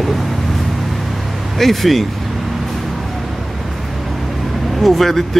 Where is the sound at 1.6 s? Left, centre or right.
Centre.